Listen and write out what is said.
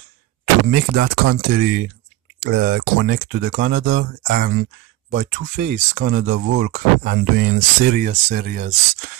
To make that country connect to the Canada, and by two face Canada work and doing serious, serious.